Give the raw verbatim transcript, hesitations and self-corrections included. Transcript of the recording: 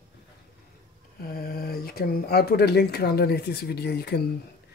Uh, you can, I put a link underneath this video. You can.